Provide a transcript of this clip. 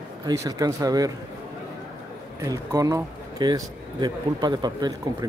Ahí se alcanza a ver el cono que es de pulpa de papel comprimido.